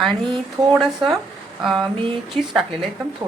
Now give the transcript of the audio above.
आणि थोडंसं मी चीज टाकलेलं आहे, एकदम थोडं.